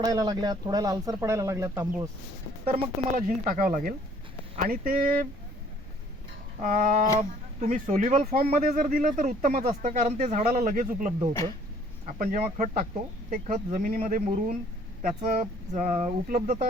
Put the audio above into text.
पडायला लागल्या, थोड्या लालसर पडायला लागल्या तांबूस, तर मग तुम्हाला झिंक टाकावं लागेल. आणि ते तुम्ही सोल्युबल फॉर्ममध्ये जर दिलं तर उत्तमच असतं, कारण ते झाडाला लगेच उपलब्ध होतं. आपण जेव्हा खत टाकतो, ते खत जमिनीमध्ये मुरून त्याचं उपलब्धता.